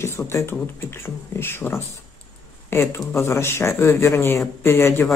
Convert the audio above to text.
Через вот эту вот петлю еще раз. Эту возвращаю, вернее, переодеваю.